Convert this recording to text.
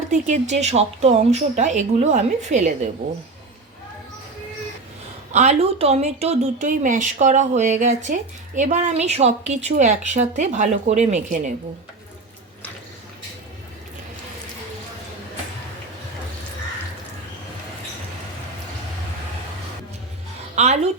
দিকের যে শক্ত অংশটা, এগুলো আমি ফেলে দেব। আলু টমেটো দুটোই ম্যাশ করা হয়ে গেছে। এবার আমি সব কিছু একসাথে ভালো করে মেখে নেব। আলু।